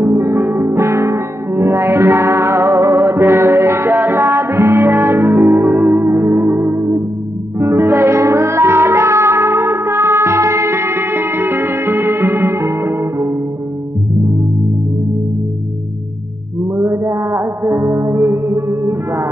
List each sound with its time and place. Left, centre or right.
0.0 s music: right
3.9 s music: right
16.7 s music: right